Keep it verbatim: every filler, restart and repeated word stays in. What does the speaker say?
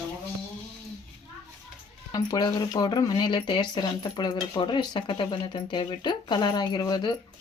ನಮ್ಮ ಪುಳಿಯೋಗರೆ ಪೌಡ್ರು ಮನೆಯಲ್ಲೇ ತಯಾರಿಸಿರೋಂಥ ಪುಳಿಯೋಗರೆ ಪೌಡ್ರು ಎಷ್ಟು ಸಖತ್ತಾಗಿ ಬಂದೈತೆ ಅಂತ ಹೇಳ್ಬಿಟ್ಟು ಕಲರ್ ಆಗಿರ್ಬೋದು.